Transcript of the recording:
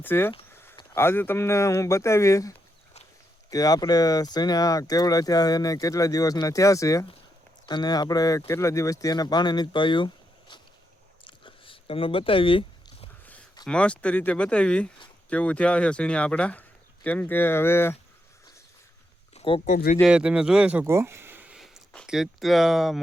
છે. આજે તમને હું બતાવીશ કે આપણે સણ્યા કેવડા થયા અને કેટલા દિવસના થયા છે અને આપણે કેટલા દિવસથી એને પાણી નથી પાયું. તમને બતાવી, મસ્ત રીતે બતાવી કેવું થયા છે સણિયા આપણા. કેમ કે હવે કોક કોક જગ્યાએ તમે જોઈ શકો કેટલા.